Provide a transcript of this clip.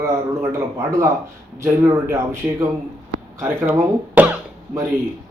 2 గంటల పాటుగా జరిగినటువంటి అభిషేకం కార్యక్రమము. మరి.